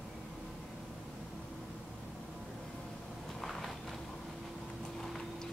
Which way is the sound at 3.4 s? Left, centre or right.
Centre.